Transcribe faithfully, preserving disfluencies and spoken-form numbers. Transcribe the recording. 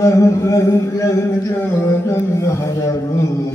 وهم وهم لهم جند محضرون.